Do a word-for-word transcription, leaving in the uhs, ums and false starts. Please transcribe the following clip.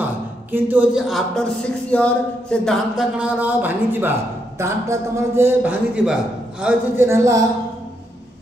କିନ୍ତୁ ହଉଛି after six year ସେ ଦାନ୍ତଟା କାଣା ହେଲା? ଭାଙ୍ଗିଯିବା। ଦାନ୍ତଟା ତମର ଯେ ଭାଙ୍ଗିଯିବା। ଆଉ ଯେ ଯେନ୍ ହେଲା।